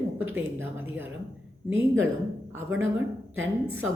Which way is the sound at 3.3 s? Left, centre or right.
Right.